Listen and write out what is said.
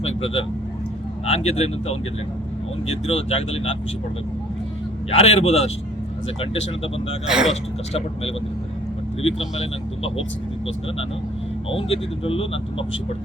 My brother. ನಾನು ಗೆದ್ರೇನಂತ, ಅವ್ನು ಗೆದ್ರೇನಂತ, ಅವ್ನು ಗೆದ್ದಿರೋ ಜಾಗದಲ್ಲಿ ನಾನು ಖುಷಿ ಪಡಬೇಕು. ಯಾರೇ ಇರ್ಬೋದು ಅಷ್ಟು. As A contestant ಅಂತ ಬಂದಾಗ ಅವರು ಅಷ್ಟು ಕಷ್ಟಪಟ್ಟು ಮೇಲೆ ಬಂದಿರ್ತಾರೆ. ಬಟ್ ತ್ರಿವಿಕ್ರಮ್ ಮೇಲೆ ನಂಗೆ ತುಂಬ ಹೋಪ್ಸ್ ಇದ್ದಿದ್ದಕ್ಕೋಸ್ಕರ ನಾನು ಅವ್ನು ಗೆದ್ದಿದ್ರಲ್ಲೂ ನಾನು ತುಂಬ ಖುಷಿ ಪಡ್ತೀನಿ.